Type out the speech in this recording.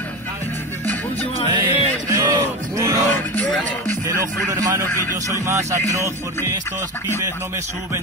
Última, 3, 2, 1. Te lo juro, hermano, que yo soy más atroz, porque estos pibes no me suben.